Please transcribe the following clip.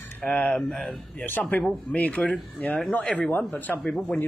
Some people, me included, you know, not everyone, but some people, when you